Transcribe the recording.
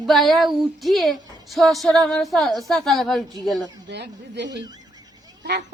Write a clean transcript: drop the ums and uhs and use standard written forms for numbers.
বায়া উঠিয়ে সরসর আমার চাতালে পার উঠে গেল। দেখ।